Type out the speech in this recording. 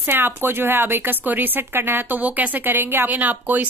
आपको जो है अबेकस को रीसेट करना है तो वो कैसे करेंगे। आपको इस